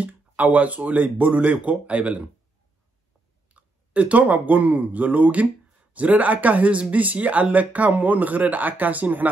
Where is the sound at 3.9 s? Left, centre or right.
Right.